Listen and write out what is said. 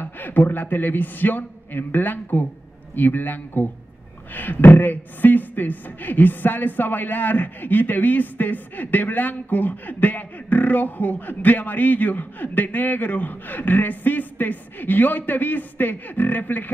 Por la televisión en blanco y blanco. Resistes y sales a bailar y te vistes de blanco, de rojo, de amarillo, de negro. Resistes y hoy te viste reflejado.